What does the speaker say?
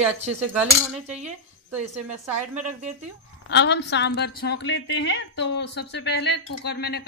अच्छे से गले होने चाहिए, तो इसे मैं साइड में रख देती हूँ। अब हम सांभर छौंक लेते हैं। तो सबसे पहले कुकर मैंने।